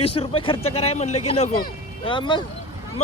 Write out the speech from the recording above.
20 रुपये खर्च कराय म्हणलं की नको. हा, मग.